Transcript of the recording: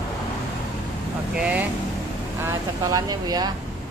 Oke, cotolannya Bu ya.